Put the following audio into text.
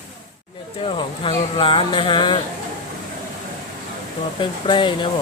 Signature ของทางร้านนะฮะ ตัวเป้งๆนะผม